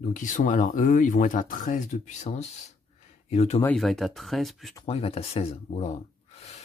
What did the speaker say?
Donc ils sont, alors eux, ils vont être à 13 de puissance. Et l'automa, il va être à 13 plus 3, il va être à 16. Voilà.